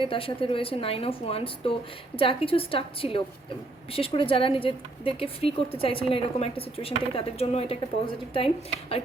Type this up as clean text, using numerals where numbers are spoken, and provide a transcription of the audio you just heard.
তার সাথে রয়েছে nine of wands. তো যা কিছু স্টাক ছিল, বিশেষ করে যারা নিজেদেরকে ফ্রি করতে চাইছিলেন এরকম একটা সিচুয়েশন থেকে, তাদের জন্য এটা একটা পজিটিভ টাইম। আর